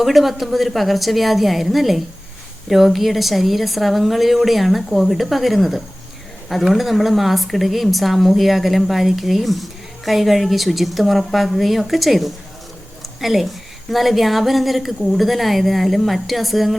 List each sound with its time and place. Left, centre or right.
0.0 s a woman's voice: centre